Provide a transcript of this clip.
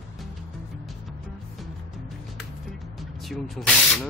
지금 증상하고는.